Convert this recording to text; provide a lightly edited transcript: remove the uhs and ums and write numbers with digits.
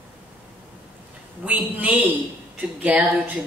We need to gather together.